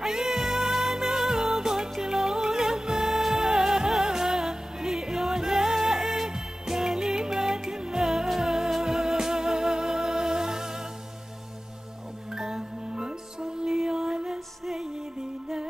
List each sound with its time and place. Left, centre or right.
0.0 s music: centre
12.3 s music: centre